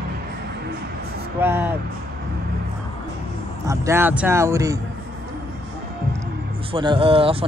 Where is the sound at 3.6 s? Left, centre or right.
Centre.